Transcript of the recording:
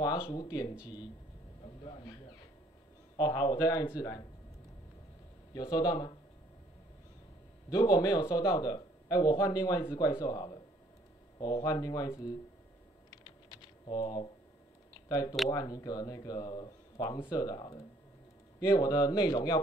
滑鼠点击。哦，好，我再按一次来，有收到吗？如果没有收到的，哎，我换另外一只怪兽好了，我换另外一只，我再多按一个那个黄色的好了，因为我的内容要。